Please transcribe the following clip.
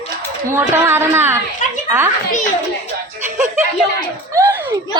मोठं मार ना. हा.